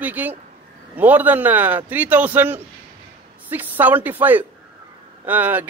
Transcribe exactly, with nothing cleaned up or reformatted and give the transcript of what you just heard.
Speaking, more than three thousand six seventy five.